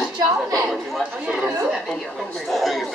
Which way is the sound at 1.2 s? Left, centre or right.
Centre.